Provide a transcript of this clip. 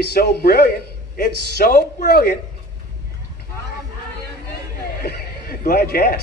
So brilliant. It's so brilliant. Glad you asked.